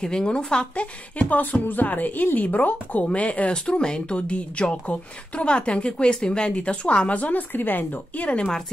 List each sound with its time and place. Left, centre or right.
0.0 s a woman's voice: centre; by 8.3 s left